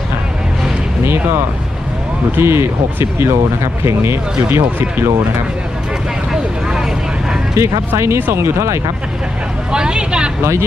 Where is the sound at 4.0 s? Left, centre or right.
Right.